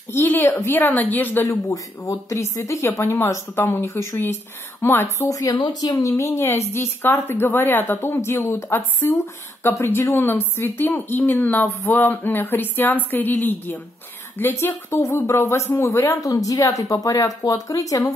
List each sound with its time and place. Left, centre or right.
0.1 s speech: left
1.7 s a woman's voice: left
5.2 s speech: left
6.2 s a woman's voice: left
16.2 s speech: left